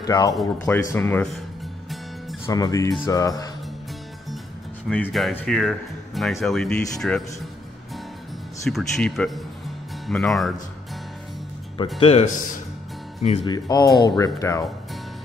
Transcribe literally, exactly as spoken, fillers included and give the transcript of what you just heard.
Out, we'll replace them with some of these, uh, some of these guys here. Nice L E D strips, super cheap at Menards. But this needs to be all ripped out.